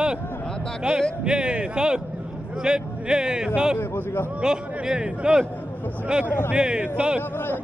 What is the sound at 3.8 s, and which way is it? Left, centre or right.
Speech, left.